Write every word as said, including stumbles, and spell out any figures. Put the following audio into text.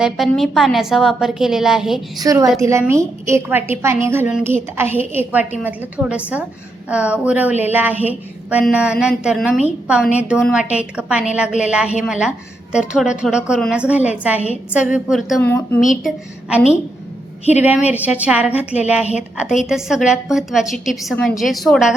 पण मी पाण्याचा वापर केलेला आहे. सुरुवातीला मी एक वाटी पाणी घालून घेत आहे. एक वाटीमधलं थोडंसं उरवलेलं आहे, पण नंतरनं मी पावणे दोन वाट्या इतकं पाणी लागलेलं आहे मला. तर थोडं थोडं करूनच घालायचं आहे. चवीपुरतं मु मीठ आणि हिरव्या मिरच्या चार घातलेल्या आहेत. आता इथं सगळ्यात महत्त्वाची टिप्स म्हणजे सोडा.